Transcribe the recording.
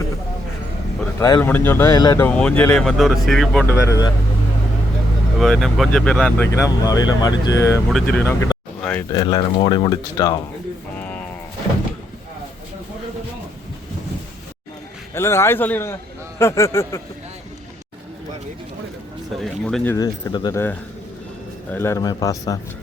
ஒரு ட்ரையல் முடிஞ்சோடனே எல்லாட்ட மூஞ்சிலையும் வந்து ஒரு சிரிப்பு ஒன்று வருது. இப்போ இன்னும் கொஞ்சம் பேர் தான் இருக்கிறோம், அவையில அடித்து முடிச்சிருக்கணும் கிட்ட. ரைட், எல்லாரும் ஓடி முடிச்சிட்டோம். எல்லாரும் ஹாய் சொல்லிடுங்க. சரி, முடிஞ்சது. கிட்டத்தட்ட எல்லாருமே பாஸ் தான்.